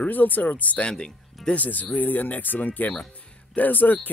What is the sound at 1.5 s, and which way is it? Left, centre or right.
Speech, left.